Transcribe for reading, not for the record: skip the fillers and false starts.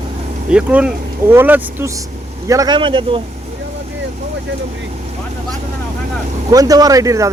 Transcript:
इकडून ओलच तू याला काय म्हणते तू? कोणत्या व्हरायटी रे दादा?